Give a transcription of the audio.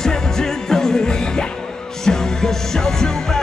限制的路，像个小丑。